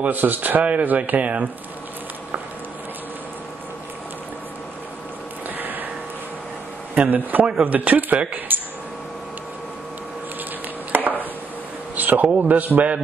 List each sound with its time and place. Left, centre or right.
0.0 s speech: right
5.6 s a sound: right
7.1 s speech: right
10.9 s chopping: right
11.9 s a sound: right
12.4 s speech: right